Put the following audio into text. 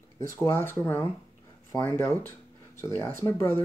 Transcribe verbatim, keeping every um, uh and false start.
Let's go ask around, find out. So they asked my brother.